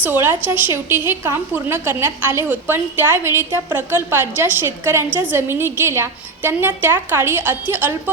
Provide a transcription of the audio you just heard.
16च्या शेवटी हे काम पूर्ण करण्यात आले होते. पण त्यावेळी त्या प्रकल्पात ज्या शेतकऱ्यांच्या जमिनी गेल्या त्यांना त्या काळी अतिअल्प.